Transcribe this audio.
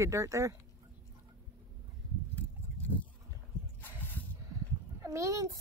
Get dirt there? I'm eating.